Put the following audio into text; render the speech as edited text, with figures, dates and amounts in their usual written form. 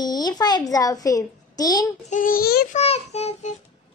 3 5 are 15. 3 5 are.